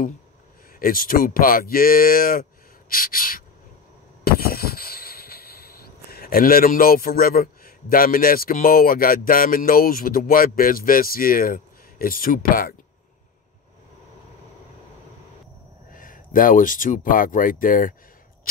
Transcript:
It's Tupac, yeah. And let them know forever. Diamond Eskimo, I got diamond nose with the white bear's vest, yeah. It's Tupac. That was Tupac right there.